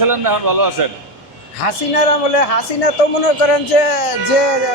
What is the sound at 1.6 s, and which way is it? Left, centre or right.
A man's voice, left.